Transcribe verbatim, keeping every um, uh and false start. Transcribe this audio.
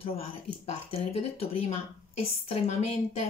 Trovare il partner. Vi ho detto prima, estremamente.